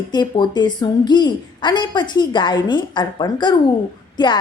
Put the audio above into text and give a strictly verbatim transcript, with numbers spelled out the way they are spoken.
તે પોતે સૂંઘી અને પછી ગાયને અર્પણ કરવું. ત્યાર.